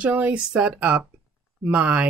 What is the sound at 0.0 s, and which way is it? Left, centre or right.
Speech, right.